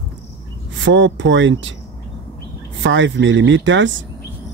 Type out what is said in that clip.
4.5 millimeters.